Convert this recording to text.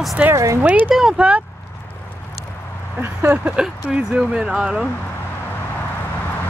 Staring. What are you doing, pup? We zoom in on him.